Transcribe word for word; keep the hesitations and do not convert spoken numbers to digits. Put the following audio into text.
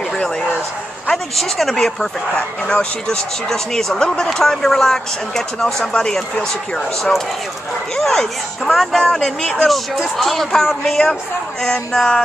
Really is. I think she's gonna be a perfect pet. You know, she just she just needs a little bit of time to relax and get to know somebody and feel secure. So, yeah, come on down and meet little fifteen pound Mia and uh,